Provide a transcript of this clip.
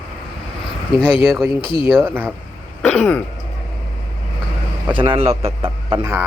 ยิ่งให้เยอะก็ยิ่งขี้เยอะนะครับ เพราะฉะนั้นเราตัดปัญหา